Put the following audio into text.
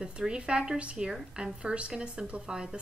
The three factors here, I'm first going to simplify the